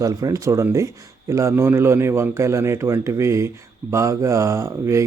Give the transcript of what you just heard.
Friends. చూడండి, ఇలా నూనెలోని వంకాయలు అనేటువంటివి బాగా వేగి.